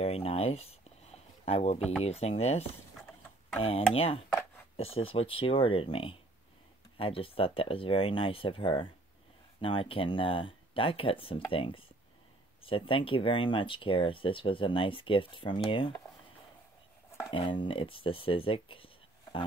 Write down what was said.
Very nice. I will be using this. And yeah, this is what she ordered me. I just thought that was very nice of her. Now I can die cut some things. So thank you very much, Karis. This was a nice gift from you. And it's the Sizzix.